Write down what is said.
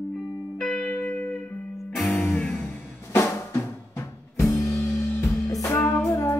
I saw what I